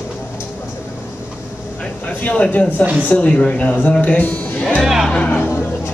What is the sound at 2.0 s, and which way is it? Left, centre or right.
Speech, left.